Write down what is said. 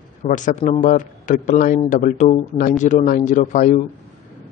WhatsApp number 9992290905।